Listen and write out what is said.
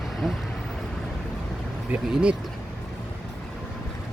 Oh. Ang init.